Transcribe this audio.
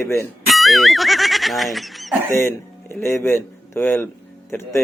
7, 8, 9, 10, 11, 12, 13.